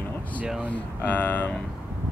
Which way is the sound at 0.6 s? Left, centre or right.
Left.